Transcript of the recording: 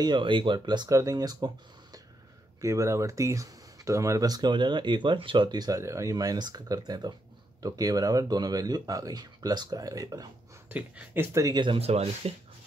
और एक बार प्लस कर देंगे इसको, के बराबर 30, तो हमारे पास क्या हो जाएगा, एक बार 34 आ जाएगा। ये माइनस का करते हैं तो के बराबर दोनों वैल्यू आ गई, प्लस का आएगा ये वाला, ठीक। इस तरीके से हम सवाल इसके।